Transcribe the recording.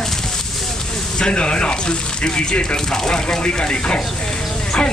真的很好吃，尤其这个汤头，我讲你家己控。